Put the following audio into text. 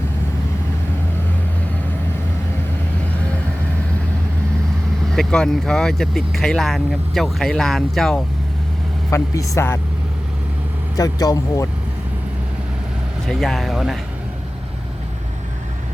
แต่ก่อนเขาจะติดไขลานครับ เจ้าไขลานเจ้า ฟันปีศาจ เจ้าจอมโหด ฉายาเขานะ